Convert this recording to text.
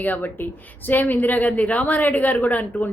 కాబట్టి సేమ్ ఇందిరాగాంధీ, రామానాయుడు గారు కూడా అంటూ.